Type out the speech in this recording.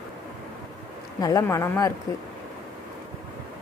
நல்ல மணமாக இருக்குது.